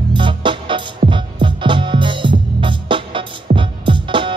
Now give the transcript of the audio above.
(no speech)